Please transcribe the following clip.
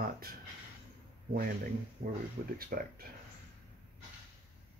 Not landing where we would expect.